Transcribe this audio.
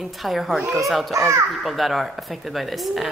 Entire heart goes out to all the people that are affected by this.